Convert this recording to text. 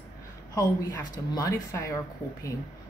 how we have to modify our coping.